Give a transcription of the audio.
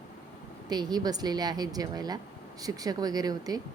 तेही बसलेले आहेत जेवायला. शिक्षक वगैरे होते.